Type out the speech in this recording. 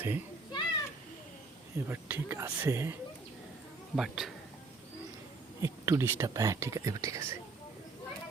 এবার ঠিক আছে, বাট একটু ডিস্টার্ব। হ্যাঁ ঠিক আছে, এবার ঠিক আছে।